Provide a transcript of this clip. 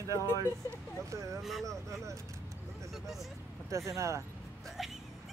The horse. No te hace nada. No te hace nada.